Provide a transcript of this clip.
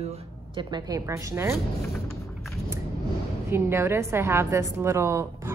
Dip my paintbrush in there. If you notice, I have this little